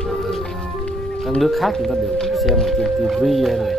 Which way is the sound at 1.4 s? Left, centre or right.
Centre.